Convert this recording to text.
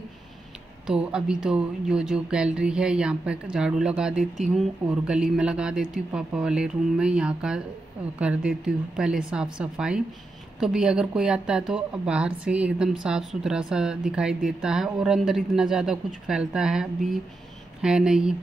तो अभी तो यो जो गैलरी है यहाँ पर झाड़ू लगा देती हूँ और गली में लगा देती हूँ, पापा वाले रूम में यहाँ का कर देती हूँ पहले साफ़ सफाई। तो भी अगर कोई आता है तो बाहर से एकदम साफ़ सुथरा सा दिखाई देता है और अंदर इतना ज़्यादा कुछ फैलता है भी है नहीं।